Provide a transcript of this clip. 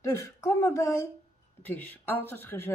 Dus kom erbij. Het is altijd gezellig.